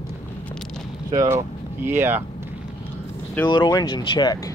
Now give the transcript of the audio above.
So yeah, let's do a little engine check.